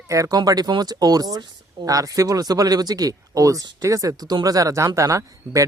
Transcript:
এর comparative form হচ্ছে ওর্স, আর superlative হচ্ছে কি? ওর্স্ট, ঠিক আছে? তো তোমরা যারা জানতা না, ব্যাড।